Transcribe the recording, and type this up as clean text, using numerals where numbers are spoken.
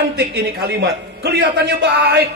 Cantik ini kalimat, kelihatannya baik.